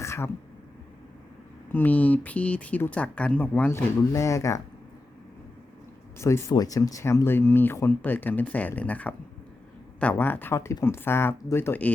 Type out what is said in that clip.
ครับ มีพี่ที่รู้จักกันบอกว่าเหรียญรุ่นแรกอะ สวยๆแชมป์ๆเลยมีคนเปิดกันเป็นแสนเลยนะครับ แต่ว่าเท่าที่ผมทราบด้วยตัวเอง